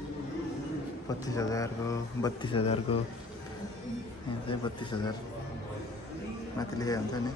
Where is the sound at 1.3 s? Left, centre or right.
Centre.